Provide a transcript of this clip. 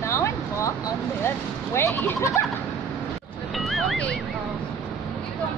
Now and walk on that way. Okay.